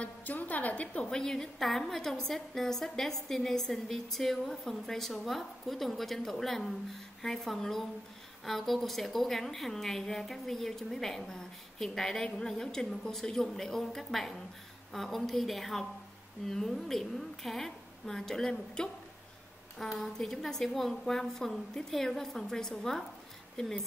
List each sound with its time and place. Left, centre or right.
0.0 s a woman's voice: left
1.1 s a woman's voice: centre